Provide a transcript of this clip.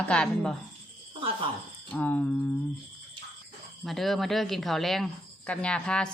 อากาศมันบ่ ต้องอากาศ อ๋อ มาเด้อมาเด้อกินข้าวแรงกับยาพา